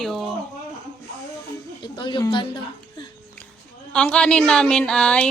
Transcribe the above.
Ito yung kando. Ang kanin namin ay